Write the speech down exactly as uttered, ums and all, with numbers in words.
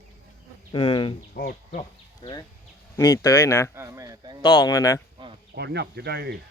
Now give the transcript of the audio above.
เออ โอ้โห นี่เตยนะ อ่าแม่แตง ตองแล้วนะ ก่อนยับจะได้นี่